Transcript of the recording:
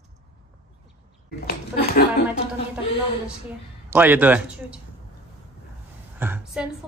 Просто мы тут не так много нашли. What are you doing? Чуть-чуть. Send.